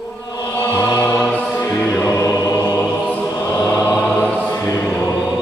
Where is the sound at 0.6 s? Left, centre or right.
Left.